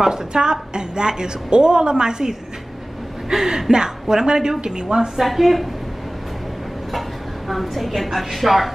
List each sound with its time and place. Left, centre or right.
0.1 s a woman's voice: right
3.3 s a woman's voice: centre
5.2 s speech: centre
6.9 s speech: centre